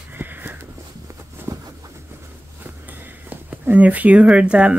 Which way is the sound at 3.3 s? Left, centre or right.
Right.